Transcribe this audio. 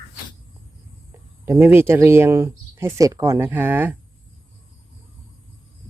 เดี๋ยวแม่วีจะเรียงให้เสร็จก่อนนะคะ